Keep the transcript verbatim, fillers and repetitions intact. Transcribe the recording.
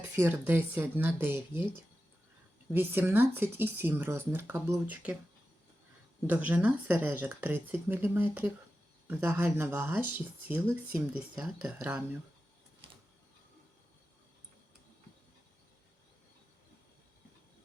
Сапфір десять на дев'ять, вісімнадцять і сім розмір каблучки. Довжина сережок тридцять міліметрів, загальна вага шість цілих сім десятих грамів.